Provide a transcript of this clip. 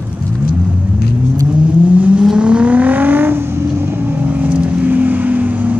(no speech)